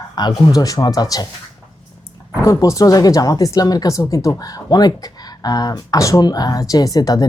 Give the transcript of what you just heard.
গুঞ্জন শোনা যাচ্ছে। এখন প্রশ্ন জাগে, জামাত ইসলামের কাছেও কিন্তু অনেক আসন চেয়েছে তাদের।